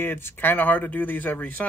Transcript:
It's kind of hard to do these every Sunday.